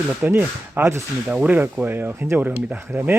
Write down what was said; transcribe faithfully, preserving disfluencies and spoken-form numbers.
눌렀더니 아, 좋습니다. 오래 갈 거예요. 굉장히 오래 갑니다. 그 다음에.